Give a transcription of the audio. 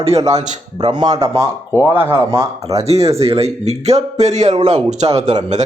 Audio launch பிரம்மாண்டமாக கோலாகலமாக ரஜினி ரசிகர்களை மிகப்பெரிய அளவில் உற்சாகத்தில்.